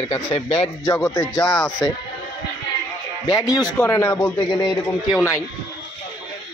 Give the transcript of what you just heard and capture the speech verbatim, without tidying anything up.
কাছে ব্যাগ জগতে যা আছে, ব্যাগ ইউজ করে না বলতে গেলে এরকম কেউ নাই।